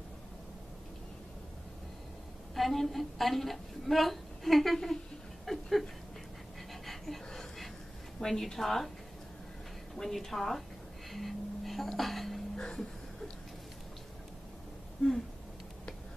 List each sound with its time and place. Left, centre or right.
2.5 s a woman's voice: centre
5.4 s a sound: centre
8.2 s a woman's voice: centre
9.9 s a woman's voice: centre
11.1 s music: centre
12.0 s a sound: centre
12.5 s music: centre